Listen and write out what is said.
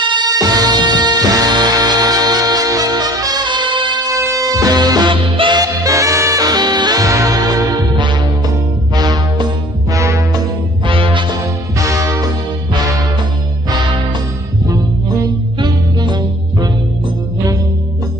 (no speech)